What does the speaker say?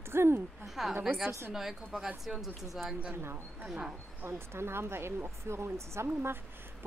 drin. Aha, und dann gab es eine neue Kooperation sozusagen dann. Genau. Und dann haben wir eben auch Führungen zusammen gemacht.